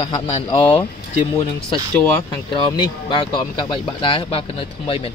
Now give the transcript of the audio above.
ហាប់ណែនល្អជាមួយនឹងសាច់ជ័រខាងក្រោមនេះបាទក៏មានការបែកបាក់ដែរបាទក៏នៅថ្មីមែន។